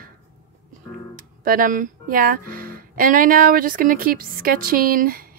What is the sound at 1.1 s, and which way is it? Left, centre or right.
Speech, right.